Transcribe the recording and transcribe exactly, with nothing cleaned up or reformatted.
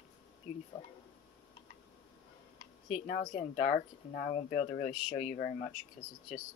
Beautiful. See, now it's getting dark, and now I won't be able to really show you very much because it's just